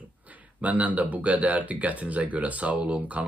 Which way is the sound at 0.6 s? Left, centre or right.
Right.